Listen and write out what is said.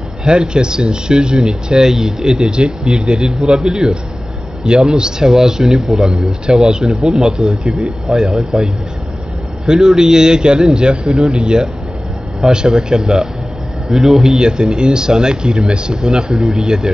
Herkesin sözünü teyit edecek bir delil bulabiliyor. Yalnız tevazünü bulamıyor. Tevazünü bulmadığı gibi ayağı kayıyor. Hululiye'ye gelince, hululiye haşa ve kella, üluhiyetin insana girmesi, buna hululiye derler.